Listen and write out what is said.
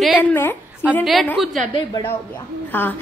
10 में अपडेट कुछ ज्यादा ही बड़ा हो गया। हाँ।